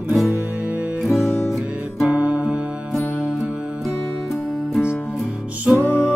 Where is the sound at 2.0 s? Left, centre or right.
Right.